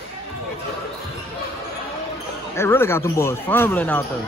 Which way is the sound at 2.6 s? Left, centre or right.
Centre.